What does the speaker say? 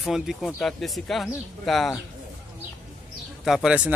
Telefone de contato desse carro, né? Tá aparecendo.